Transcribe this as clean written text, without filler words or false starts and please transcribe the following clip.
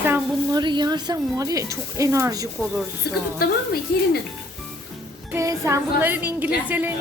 Sen bunları yersen var ya çok enerjik olursun. Sıkı tut, tamam mı? İki elinle tut. Efe, sen bunların İngilizcelerini